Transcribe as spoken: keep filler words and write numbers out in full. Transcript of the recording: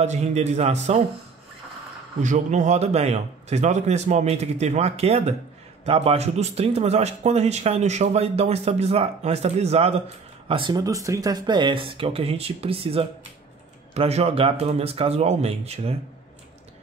De renderização, o jogo não roda bem, ó. Vocês notam que nesse momento aqui teve uma queda, tá abaixo dos trinta, mas eu acho que quando a gente cair no chão vai dar uma, estabiliza-, uma estabilizada acima dos trinta F P S, que é o que a gente precisa pra jogar, pelo menos casualmente, né?